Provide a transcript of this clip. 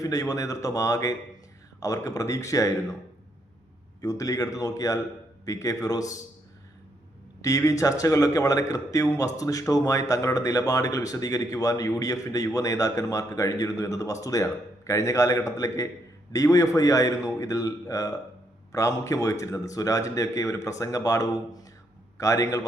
യുവ നേതൃത്വം ആകെ അവർക്ക് പ്രതീക്ഷയായിരുന്നു. യൂത്ത് ലീഗ് എടുത്തു നോക്കിയാൽ PK Firoz TV ചർച്ചകളിലൊക്കെ വളരെ കൃത്യവും വസ്തുനിഷ്ഠവുമായി തങ്ങളുടെ നിലപാടുകൾ വിശദീകരിക്കുവാൻ UDFന്റെ യുവ നേതാക്കന്മാർക്ക് കഴിഞ്ഞിരുന്നു എന്നത് വസ്തുതയാണ്. കഴിഞ്ഞ കാലഘട്ടത്തിലൊക്കെ DYFI ആയിരുന്നു ഇതിൽ പ്രാമുഖ്യം വഹിച്ചിരുന്നത്. സ്വരാജിന്റെയൊക്കെ ഒരു പ്രസംഗ പാഠവും കാര്യങ്ങൾ.